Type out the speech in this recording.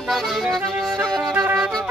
Divertisca.